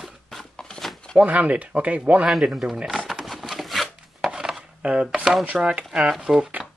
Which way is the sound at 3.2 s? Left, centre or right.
Centre.